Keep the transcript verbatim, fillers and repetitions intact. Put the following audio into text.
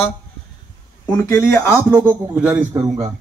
उनके लिए आप लोगों को गुजारिश करूंगा।